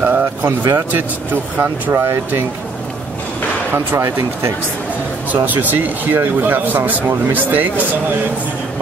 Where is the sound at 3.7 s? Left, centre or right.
Right.